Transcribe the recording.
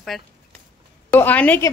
पर। तो आने के।